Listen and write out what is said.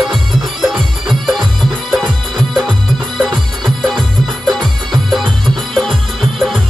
(no speech)